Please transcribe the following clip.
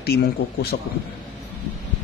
Timong kuko sa ko.